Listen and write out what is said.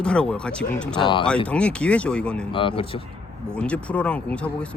더라고요. 같이 공 좀 차. 아, 당연히 기회죠 이거는. 아, 그렇죠. 뭐 언제 프로랑 공 차보겠습니까?